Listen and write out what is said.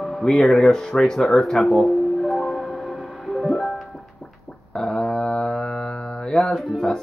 We are going to go straight to the Earth Temple. Yeah, that should be fast.